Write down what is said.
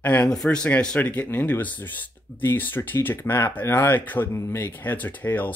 And the first thing I started getting into was the strategic map, and I couldn't make heads or tails.